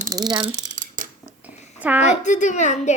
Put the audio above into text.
자, 뜯으면 안 돼.